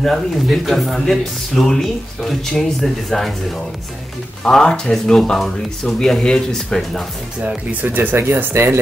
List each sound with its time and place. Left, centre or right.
0.0 s speech: centre
4.5 s speech: centre
7.4 s speech: right